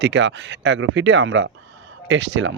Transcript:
মৃত্তিকা অ্যাগ্রোফিডে আমরা এসছিলাম।